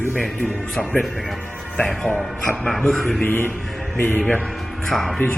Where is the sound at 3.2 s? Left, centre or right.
Left.